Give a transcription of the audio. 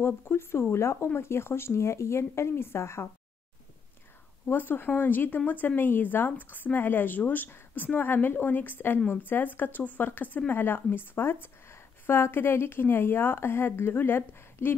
وبكل سهولة وما كياخذش نهائيا المساحة. وصحون جد متميزة متقسمة على جوج، مصنوعة من الأونيكس الممتاز، كتوفر قسم على مصفات. فكذلك هنايا هاد العلب اللي.